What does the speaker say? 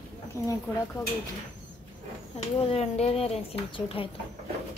इन्हें घोड़ा खो गई थी। अभी वो अंडे ले रहे हैं इसके नीचे उठाए तो।